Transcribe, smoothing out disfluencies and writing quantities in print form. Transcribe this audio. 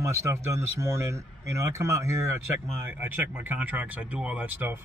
My stuff done this morning. You know, I come out here, I check my contracts, I do all that stuff.